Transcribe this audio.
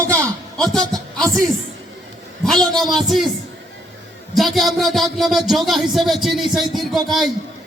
অর্থাৎ আশিস, ভালো নাম আশিস, যাকে আমরা ডাক নামে জগা হিসেবে চিনি, সেই দীর্ঘকায়।